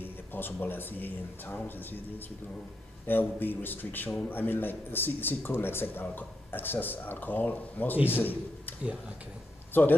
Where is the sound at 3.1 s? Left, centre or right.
Left.